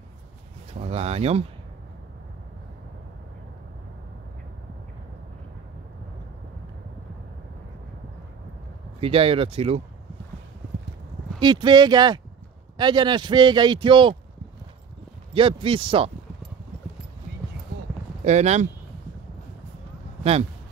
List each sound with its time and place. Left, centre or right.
0.7 s a man's voice: right
9.0 s a man's voice: right
11.3 s a man's voice: centre
15.3 s a man's voice: right
18.2 s a man's voice: right